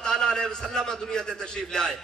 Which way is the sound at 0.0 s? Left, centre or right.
Centre.